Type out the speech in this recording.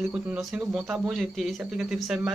Ele continua sendo bom, tá bom, gente? Esse aplicativo serve.